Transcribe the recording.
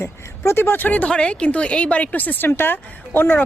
প্রতি বছরই ধরে, কিন্তু এইবার একটু সিস্টেমটা অন্যরকম।